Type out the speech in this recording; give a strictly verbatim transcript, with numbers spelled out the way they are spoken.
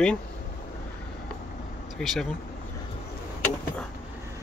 Three seven.